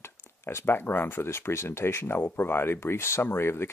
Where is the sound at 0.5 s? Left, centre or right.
Left.